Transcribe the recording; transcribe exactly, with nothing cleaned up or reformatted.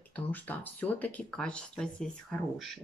Потому что все-таки качество здесь хорошее.